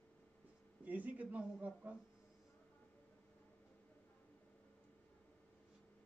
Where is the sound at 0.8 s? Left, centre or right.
Right.